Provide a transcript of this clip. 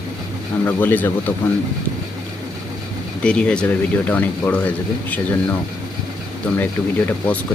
আমরা বলে যাব তখন দেরি হয়ে যাবে, ভিডিওটা অনেক বড় হয়ে যাবে। সেজন্য তোমরা একটু ভিডিওটা পজ করে।